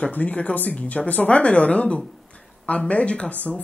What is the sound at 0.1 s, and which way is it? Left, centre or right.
Speech, left.